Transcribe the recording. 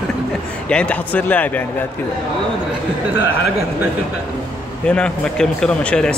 يعني انت حتصير لاعب يعني بعد كذا. لا حلقات. هنا مكة المكرمة شارع.